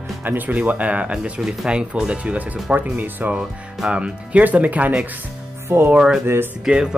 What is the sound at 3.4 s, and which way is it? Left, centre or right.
Speech, centre.